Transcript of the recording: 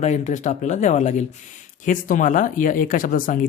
Interest आपल्याला द्यावा लागेल. हेच तुम्हाला या एका शब्दात सांगितलं.